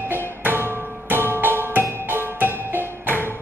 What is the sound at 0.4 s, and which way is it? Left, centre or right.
Music, right.